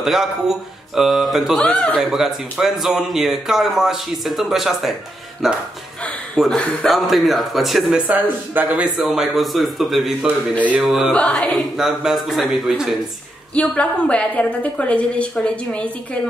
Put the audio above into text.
Dracu, pentru toți băieții pe care îi băgați în friendzone, e karma și se întâmplă și asta e. Na. Bun, am terminat cu acest mesaj. Dacă vrei să o mai consulți tu pe viitor, bine, eu mi-am spus ai mei 2 cenți. Eu plac un băiat, iar toate colegele și colegii mei zic că el